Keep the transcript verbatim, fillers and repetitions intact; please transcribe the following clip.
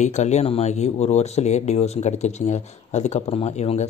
கல்யாணமாகி ஒரு வருஷத்துலேயே டிவோர்ஸும் கிடச்சிருச்சுங்க. அதுக்கப்புறமா இவங்க.